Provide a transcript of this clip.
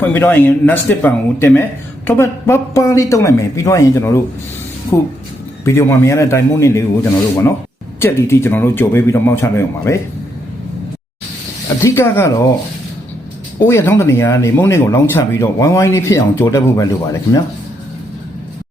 ဖွင့်ပြီးတော့ရင် non stick pan ကိုတင်မယ်ထောပတ်ပပလေးတုံးလိုက်မယ်ပြီးတော့ရင်ကျွန်တော်တို့ခုဗီဒီယိုမှာမြင်ရတဲ့အတိုင်းမုန့်နှစ်လေးကိုကျွန်တော်တို့ပေါ့နော်ကြက်တီတီကျွန်တော်တို့ကြော်ပေးပြီးတော့မှောက်ချလိုက်အောင်ပါပဲ။အဓိကကတော့အိုးရဲ့ထောင်းတနေရာကနေမုန့်နှစ်ကိုလောင်းချပြီးတော့ဝိုင်းဝိုင်းလေးဖြစ်အောင်ကြော်တတ်ဖို့ပဲလိုပါတယ်ခင်ဗျာ။